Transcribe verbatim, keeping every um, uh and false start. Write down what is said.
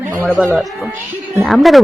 আমার ভালো আসলো, মানে আমরা।